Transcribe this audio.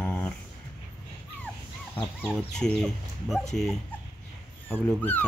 आपको अच्छे बच्चे अवेलेबल।